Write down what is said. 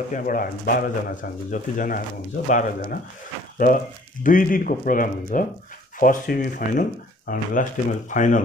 त्यहाँबाट हामी 12 जना छान्छौँ, जतिजना आएको हुन्छ 12 जना। र 2 दिनको प्रोग्राम हुन्छ, first semi final अनि लास्ट डेमा फाइनल।